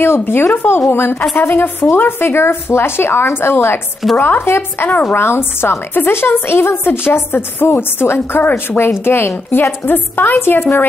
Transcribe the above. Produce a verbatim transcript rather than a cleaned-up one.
Beautiful woman as having a fuller figure, fleshy arms and legs, broad hips and a round stomach. Physicians even suggested foods to encourage weight gain. Yet, despite the admiration